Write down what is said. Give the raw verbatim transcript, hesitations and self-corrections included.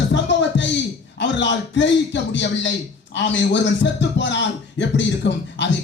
சம்பவத்தை அவர்களால் கிரகிக்க முடியவில்லை. ஆமே, ஒருவன் செத்து போனால் எப்படி இருக்கும்? அதை.